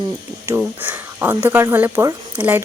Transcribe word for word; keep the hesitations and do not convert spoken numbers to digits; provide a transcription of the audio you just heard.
একটু অন্ধকার হলে পর লাইট।